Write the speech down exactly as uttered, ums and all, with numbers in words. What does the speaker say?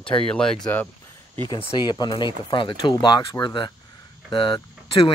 Tear your legs up. You can see up underneath the front of the toolbox where the, the two